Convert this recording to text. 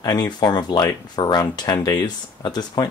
any form of light for around 10 days at this point.